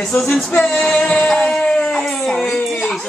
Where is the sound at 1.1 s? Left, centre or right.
Left.